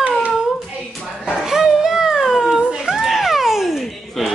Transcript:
Hello. Hi.